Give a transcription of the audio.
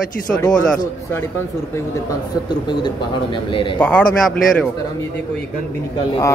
2500, 2000। 550 रुपये उधर, 570 रुपये उधर पहाड़ों में हम ले रहे हैं। पहाड़ों में आप ले रहे हो। हम ये देखो, ये गन भी निकाल लेते।